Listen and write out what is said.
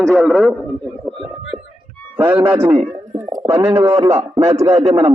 Final match ని 12 ఓవర్ల match గా అయితే మనం.